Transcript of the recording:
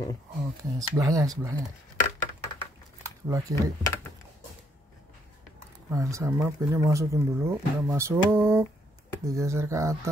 Oke, sebelahnya, sebelah kiri. Nah, sama pinnya masukin dulu, udah masuk, digeser ke atas.